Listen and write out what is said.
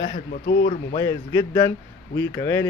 واحد موتور مميز جدا، وكمان.